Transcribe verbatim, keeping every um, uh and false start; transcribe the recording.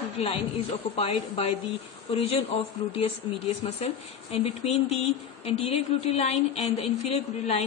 Gluteal line is occupied by the origin of gluteus medius muscle, and between the anterior gluteal line and the inferior gluteal line.